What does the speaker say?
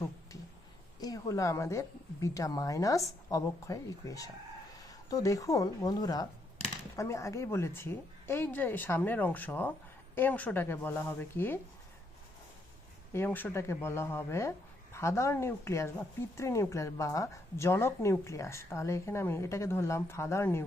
শক্তি। এই হলো আমাদের বিটা মাইনাস অবক্ষয়ের ইকুয়েশন। তো দেখুন বন্ধুরা, আমি আগেই বলেছি, এই যে সামনের অংশ, এই অংশটাকে বলা হবে কি? এই অংশটাকে বলা হবে ফাদার নিউক্লিয়াস বা পিতৃ নিউক্লিয়াস বা জনক নিউক্লিয়াস। তাহলে এখানে আমি এটাকে ধরলাম ফাদার।